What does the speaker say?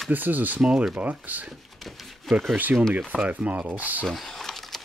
This is a smaller box, but of course you only get 5 models, so.